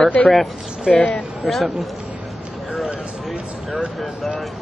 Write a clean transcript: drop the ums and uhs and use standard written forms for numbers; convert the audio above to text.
Art crafts fair or something.